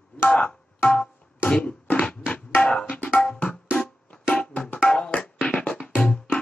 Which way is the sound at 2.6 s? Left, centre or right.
Centre.